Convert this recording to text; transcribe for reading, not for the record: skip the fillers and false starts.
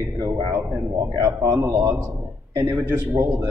Go out and walk out on the logs, and they would just roll